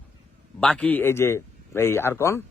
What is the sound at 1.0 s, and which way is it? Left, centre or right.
Speech, left.